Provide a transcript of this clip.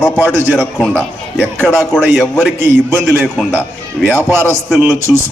పొరపాటు జరగకుండా, ఎక్కడా కూడా ఎవ్వరికీ ఇబ్బంది లేకుండా వ్యాపారస్తులను.